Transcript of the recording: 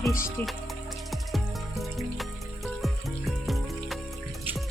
বৃষ্টি।